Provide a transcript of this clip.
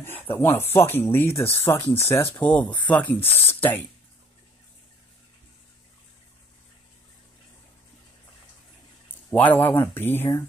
that want to fucking leave this fucking cesspool of a fucking state. Why do I want to be here?